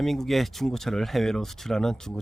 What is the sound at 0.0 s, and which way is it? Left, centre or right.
Speech, centre.